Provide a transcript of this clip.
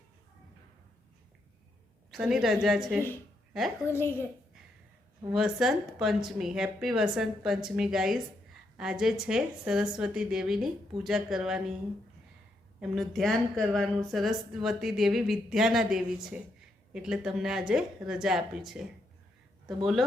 શની રજા છે? હે? ભૂલી ગઈ. વસંત પંચમી. Happy Vasant Panchami guys. આજે છે સરસ્વતી દેવીની પૂજા કરવાની, એમનું ધ્યાન કરવાનું. સરસ્વતી દેવી વિદ્યાના દેવી છે, એટલે તમને આજે રજા આપી છે. તો બોલો.